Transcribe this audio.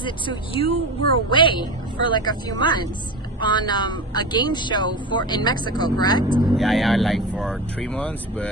So you were away for like a few months on a game show in Mexico, correct? Yeah, like for 3 months, but.